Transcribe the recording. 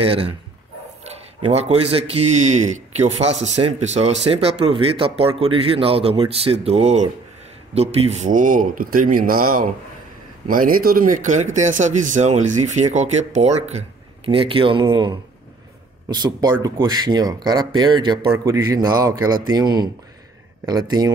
E uma coisa que eu faço sempre, pessoal, eu sempre aproveito a porca original do amortecedor, do pivô, do terminal. Mas nem todo mecânico tem essa visão, eles enfiam qualquer porca, que nem aqui, ó, no suporte do coxinha, ó. O cara perde a porca original, que ela tem